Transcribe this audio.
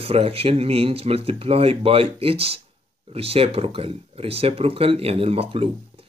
Fraction means multiply by its reciprocal. Reciprocal يعني المقلوب.